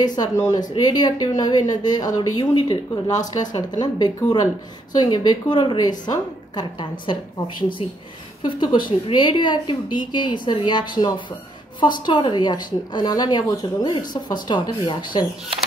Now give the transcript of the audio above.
Are known as radio ஆக்டிவ்னாவே என்னது? அதோட unit last class நடத்தினா பெக்கூரல். ஸோ இங்கே பெக்கூரல் ரேஸ் தான் correct answer, option C. Fifth question, radioactive decay is a reaction of first order reaction. அதனால ஞாபகம் வச்சுக்கோங்க, it's a first order reaction.